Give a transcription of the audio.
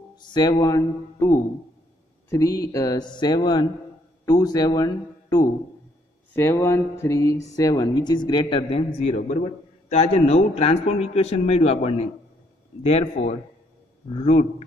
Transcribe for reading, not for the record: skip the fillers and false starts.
7 2 3 7 2 7 2 7 3 7, which is greater than 0, બરાબર? તો આજે નવું ટ્રાન્સફોર્મ ઇક્વેશન મળ્યું આપણને. Therefore root.